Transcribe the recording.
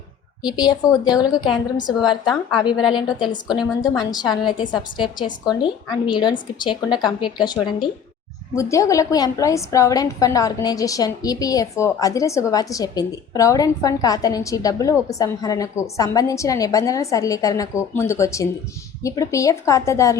EPFO ఉద్యోగులకు కేంద్రం శుభవార్త. ఆ వివరాలేంటో తెలుసుకునే ముందు మన ఛానల్ అయితే సబ్స్క్రైబ్ చేసుకోండి అండ్ వీడియోని స్కిప్ చేయకుండా కంప్లీట్గా చూడండి. ఉద్యోగులకు employees provident fund organisation EPFO అదిరే శుభవార్త చెప్పింది. ప్రావిడెంట్ ఫండ్ ఖాతా నుంచి డబ్బుల ఉపసంహరణకు సంబంధించిన నిబంధనల సరళీకరణకు ముందుకొచ్చింది. ఇప్పుడు పీఎఫ్ ఖాతాదారులు.